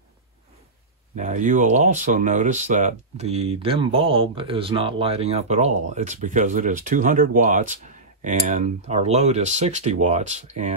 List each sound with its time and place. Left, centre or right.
1.1 s speech: right